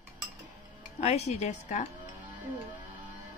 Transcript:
おいしいですか？うん。